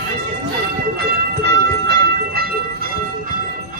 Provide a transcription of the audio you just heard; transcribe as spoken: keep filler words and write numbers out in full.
(no speech)